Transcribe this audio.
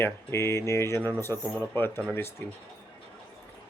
हे नियोजनानुसार तुम्हाला पळताना दिसतील.